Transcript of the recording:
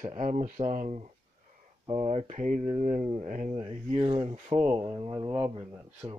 To Amazon, I paid it in a year in full, and I love it so.